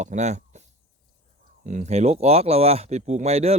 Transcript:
กนะ ให้หลกออกแล้ววะ ไปปลูกใหม่เด้อ